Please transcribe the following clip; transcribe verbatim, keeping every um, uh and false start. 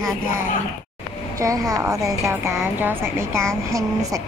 餐廳。最後我哋就揀咗食呢間輕食。